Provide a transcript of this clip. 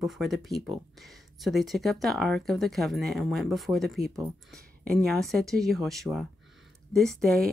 Before the people. So they took up the Ark of the Covenant and went before the people. And Yah said to Yehoshua, "This day